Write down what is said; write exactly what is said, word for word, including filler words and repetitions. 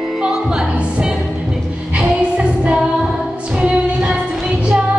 Followed by a symphony. Hey sister, it's really, really nice to meet ya.